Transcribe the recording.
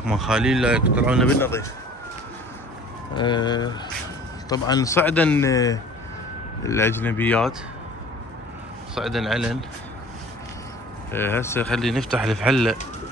ما خالين لا يقطعونا بالنظيف. طبعا صعدا الاجنبيات، صعدا علن. هسه خلي نفتح الفحله.